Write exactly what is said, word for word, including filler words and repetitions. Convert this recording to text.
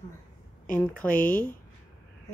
In clay.